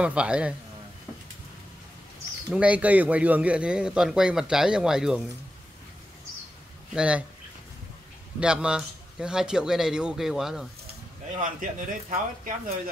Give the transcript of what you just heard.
Mặt phải này. Lúc nãy cây ở ngoài đường kia thế toàn quay mặt trái ra ngoài đường. Đây này. Đẹp mà. Thế 2 triệu cây này thì ok quá rồi. Đấy, hoàn thiện rồi đấy, tháo hết kém rồi.